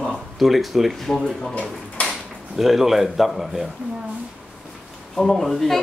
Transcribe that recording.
Two legs, two legs. Both legs come out already. It look like a duck lah, yeah. Yeah. How long already?